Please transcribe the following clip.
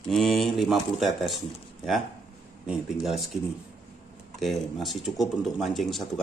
Ini 50 tetes nih ya. Nih tinggal segini. Oke, masih cukup untuk mancing satu.